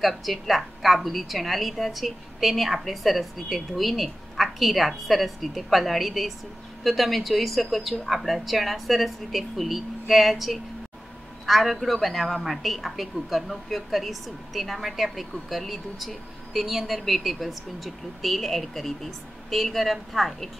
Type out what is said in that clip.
Cup જેટલા કાબુલી ચણા લીધા છે. તેને આપણે સરસ રીતે ધોઈને આખી રાત સરસ રીતે પલાળી દઈશું. તો તમે જોઈ શકો છો, આપણા ચણા સરસ રીતે ફૂલી ગયા છે. આ રગડો બનાવવા માટે આપણે કુકરનો ઉપયોગ કરીશું. તેના માટે આપણે કુકર લીધું છે. તેની અંદર 2 ટેબલ સ્પૂન જેટલું તેલ એડ કરી દઈશ. તેલ ગરમ થાય એટલે